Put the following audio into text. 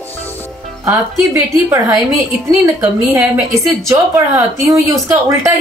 आपकी बेटी पढ़ाई में इतनी निकम्मी है, मैं इसे जो पढ़ाती हूँ ये उसका उल्टा।